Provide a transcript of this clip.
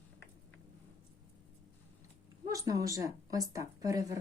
Можна вже ось так перевернути.